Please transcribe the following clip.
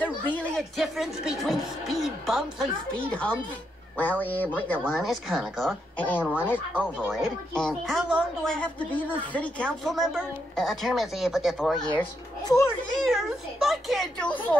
There really a difference between speed bumps and speed humps? Well, the one is conical, and one is ovoid, and... How long do I have to be the city council member? A term is 4 years. 4 years? I can't do 4